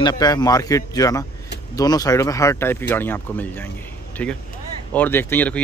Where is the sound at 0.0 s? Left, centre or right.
Centre.